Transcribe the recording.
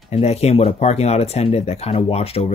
And that came with a parking lot attendant that kind of watched over